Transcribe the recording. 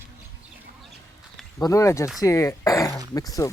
ಬಂಧುಗಳೇ, Jersey mix.